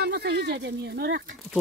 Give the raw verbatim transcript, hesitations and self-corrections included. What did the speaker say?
Olmasa hiç edemiyor. Orak.